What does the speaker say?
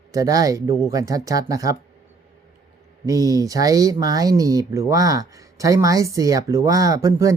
จะได้ดูกันชัดๆนะครับ นี่ใช้ไม้หนีบหรือว่าใช้ไม้เสียบหรือว่าเพื่อนๆ